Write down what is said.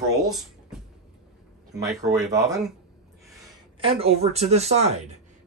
Controls, microwave oven, and over to the side.